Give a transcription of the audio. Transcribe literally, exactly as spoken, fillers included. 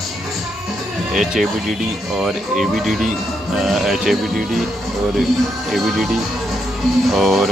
H A B D D और A B D D, H A B D D और A B D D और।